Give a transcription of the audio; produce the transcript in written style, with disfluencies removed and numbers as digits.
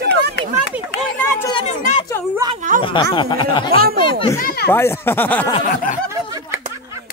Papi, papi, un nacho, dame un nacho. Vamos. Vaya.